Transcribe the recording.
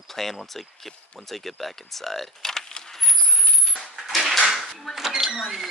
Plan once I get back inside.